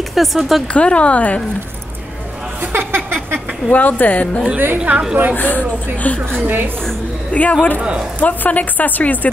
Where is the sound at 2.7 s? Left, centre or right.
Right.